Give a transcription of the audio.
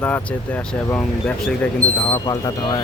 চেতে আসে এবং ব্যবসায়িকরা কিন্তু ধাওয়া পাল্টা ধাওয়া।